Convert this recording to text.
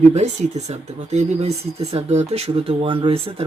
By সিতে চাপ দেবো। তো এবি বাই সিতে চাপ দেওয়াতে শুরুতে 1 রয়েছে, তার।